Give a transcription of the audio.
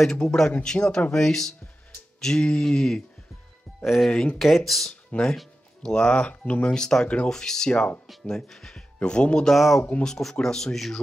Red Bull Bragantino através de enquetes, né? Lá no meu Instagram oficial, né? Eu vou mudar algumas configurações de jogo.